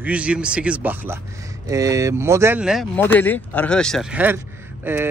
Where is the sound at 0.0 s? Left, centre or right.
Centre.